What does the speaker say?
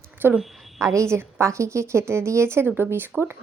চলুন, আর এই যে পাখিকে খেতে দিয়েছে দুটো বিস্কুট।